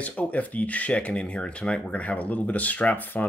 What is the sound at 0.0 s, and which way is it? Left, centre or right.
Speech, left.